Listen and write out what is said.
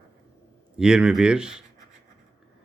21.